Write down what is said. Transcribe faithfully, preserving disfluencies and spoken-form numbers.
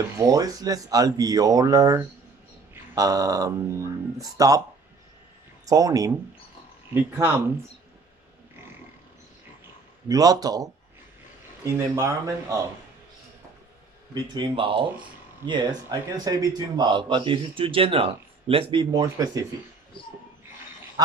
Voiceless alveolar um, stop phoneme becomes glottal in the environment of between vowels. Yes, I can say between vowels, but this is too general. Let's be more specific.